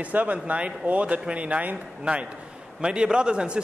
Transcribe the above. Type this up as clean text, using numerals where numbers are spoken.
27th night or the 29th night. My dear brothers and sisters,